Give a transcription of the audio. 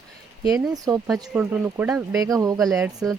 ಏನೇ ಸೋಪ್ ಹಚ್ಕೊಂಡ್ರೂ ಕೂಡ ಬೇಗ ಹೋಗಲ್ಲ. ಎರಡು ಸಲ.